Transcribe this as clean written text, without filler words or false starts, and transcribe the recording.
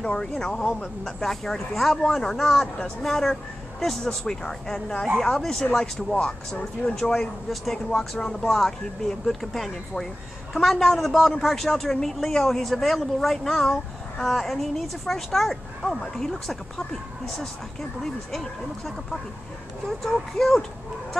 Or, you know, home in the backyard if you have one or not, it doesn't matter. This is a sweetheart, and he obviously likes to walk, so if you enjoy just taking walks around the block, he'd be a good companion for you. Come on down to the Baldwin Park Shelter and meet Leo. He's available right now, and he needs a fresh start. Oh my God, he looks like a puppy. He's just, I can't believe he's 8. He looks like a puppy. You're so cute.